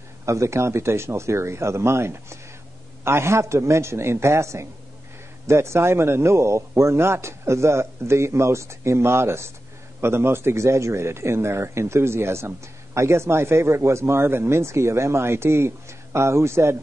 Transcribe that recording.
of the computational theory of the mind. I have to mention in passing that Simon and Newell were not the most immodest or the most exaggerated in their enthusiasm. I guess my favorite was Marvin Minsky of MIT, who said,